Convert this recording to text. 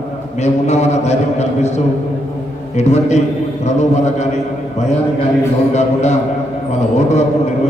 మేమున్నామన్న ధైర్యం కల్పిస్తూ ఎటువంటి ప్రలోభాలకు కానీ భయానికి కానీ లోను కాకుండా వాళ్ళ ఓటు హక్కును.